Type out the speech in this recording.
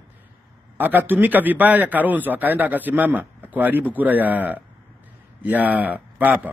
Akatumika vibaya Kalonzo, akaenda akasimama kuharibu kura ya baba.